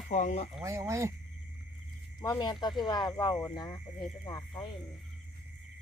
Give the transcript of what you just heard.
ของเนาะ เอาไว้เอาไว้ บ่แม่นตอนที่ว่าเว้านะเพิ่นเห็นแต่หน้าไฟนี่